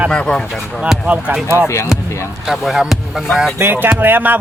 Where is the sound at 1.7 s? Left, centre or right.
Left.